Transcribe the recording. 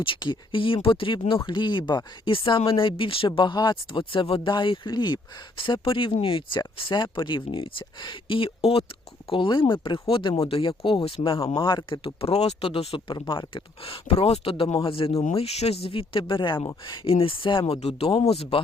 Їм потрібно хліба. І саме найбільше багатство – це вода і хліб. Все порівнюється, все порівнюється. І от коли ми приходимо до якогось мегамаркету, просто до супермаркету, просто до магазину, ми щось звідти беремо і несемо додому з